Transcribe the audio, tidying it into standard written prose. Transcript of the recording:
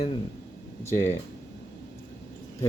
이제.